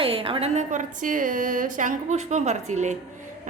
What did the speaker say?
അവിടെ നിന്ന് കുറച്ച് ശംഖുപുഷ്പം പറിച്ചില്ലേ?